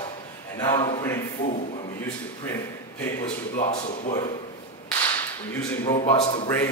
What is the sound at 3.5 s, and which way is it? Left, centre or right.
Speech, left.